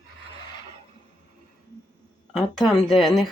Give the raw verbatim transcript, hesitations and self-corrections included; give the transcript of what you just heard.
А там, де не